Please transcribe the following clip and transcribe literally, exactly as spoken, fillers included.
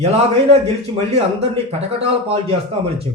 ఎలాగైనా గెలిచి మళ్లీ అందరినీ కటకటాల పాలు చేస్తామని చెప్పారు.